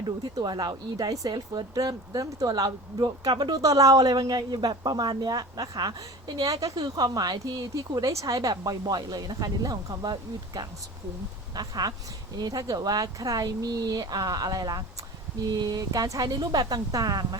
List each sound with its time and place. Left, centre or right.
0.4 s speech: right